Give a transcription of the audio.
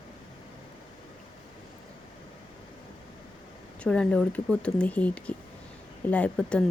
చూడండి, ఉడికిపోతుంది హీట్కి, ఇలా అయిపోతుంది.